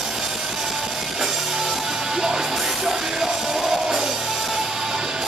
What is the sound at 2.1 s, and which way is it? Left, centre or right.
Music, centre.